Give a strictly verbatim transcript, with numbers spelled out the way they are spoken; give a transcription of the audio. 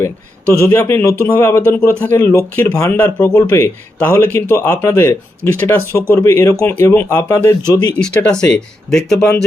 তো যদি আপনি নতুনভাবে আবেদন করে থাকেন লক্ষ্মীর ভাণ্ডার প্রকল্পে, তাহলে কিন্তু আপনাদের স্ট্যাটাস শো করবে এরকম। এবং আপনাদের যদি স্ট্যাটাসে দেখতে পান যে